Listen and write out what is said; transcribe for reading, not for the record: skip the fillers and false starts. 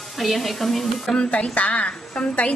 係啊，係咁樣。咁抵打啊！咁抵。